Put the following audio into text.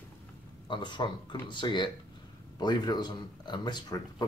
On the front, couldn't see it, believed it was a misprint, but